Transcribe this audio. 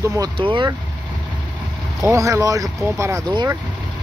Do motor com relógio comparador.